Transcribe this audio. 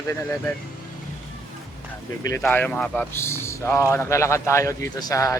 7-Eleven. Ayan, bibili tayo, mga paps. So, naglalakad tayo dito sa